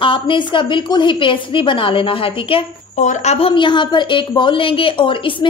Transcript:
आपने इसका बिल्कुल ही पेस्ट नहीं बना लेना है, ठीक है। और अब हम यहाँ पर एक बाउल लेंगे और इसमें